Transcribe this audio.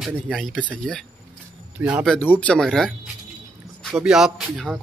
नहीं, यहीं पे सही है। तो यहाँ पे धूप चमक रहा है। तो अभी आप यहाँ।